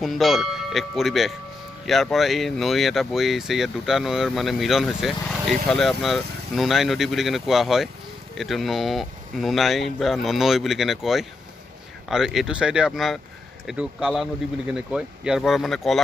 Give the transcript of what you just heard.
সুন্দৰ এক পৰিৱেশ। ইয়াৰ পৰা এই নৈ এটা বৈ আহিছে। ইয়াত দুটা নৈৰ মানে মিলন হৈছে। এইফালে আপোনাৰ নোনাই নদী বুলি কেনে কোৱা হয়, এইটো নোনাই বা ননৈ বুলি কেনে কয়। আৰু এইটো চাইডে আপোনাৰ এইটো কালা নদী বুলি কেনে কয়। ইয়াৰ পৰা মানে কলা।